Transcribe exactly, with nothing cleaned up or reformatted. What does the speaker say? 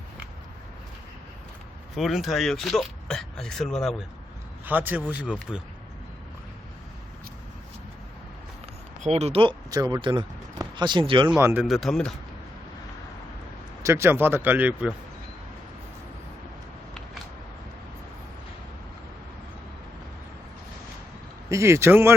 후륜 타이어 역시도 아직 쓸만하고요. 하체 부식 없고요. 호루도 제가 볼 때는 하신 지 얼마 안 된 듯 합니다. 적재함 바닥 깔려 있고요. 이게 정말.